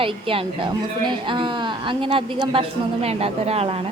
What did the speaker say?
കഴിക്കുകയാണ് കേട്ടോ. അമ്മൂസിന് അങ്ങനെ അധികം ഭക്ഷണമൊന്നും വേണ്ടാത്ത ഒരാളാണ്.